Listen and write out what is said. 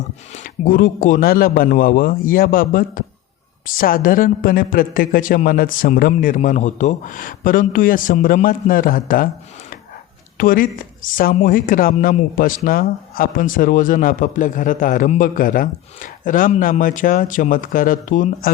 गुरु कोणाला बनवावं याबाबत साधारणपणे प्रत्येकाच्या मनात संभ्रम निर्माण होतो. परंतु या संभ्रमात न राहता त्वरित सामूहिक रामनाम उपासना आपण सर्वजण आपापल्या घरात आरंभ करा. रामनामाच्या चमत्कारातून.